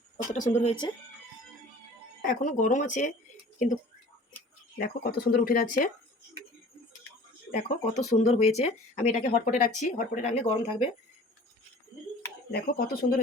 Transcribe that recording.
কতটা সুন্দর হয়েছে। এখনও গরম আছে, কিন্তু দেখো কত সুন্দর উঠে যাচ্ছে। দেখো কত সুন্দর হয়েছে। আমি এটাকে হটপটে রাখছি, হটপটে রাখলে গরম থাকবে। দেখো কত সুন্দর।